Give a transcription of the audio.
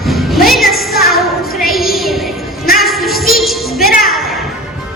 Ми на славу України нашу січ збирали.